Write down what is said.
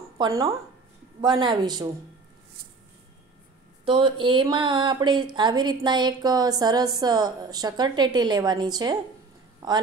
પન્નો બનાવીશું. તો એમાં આપણે આવી રીતના એક સરસ શક્કરટેટી લેવાની છે.